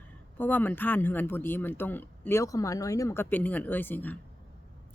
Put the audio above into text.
เพราะว่ามันผ่านเฮือนพอดี มันต้องเลี้ยวเข้ามาหน่อยนึงมันก็เป็นเฮือนเอื้อยสิค่ะ